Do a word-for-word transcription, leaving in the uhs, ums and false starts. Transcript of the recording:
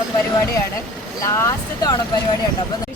പരിപാടിയാണ്, ലാസ്റ്റത്തെ ഓണപ്പരിപാടിയാണ്. അപ്പൊ.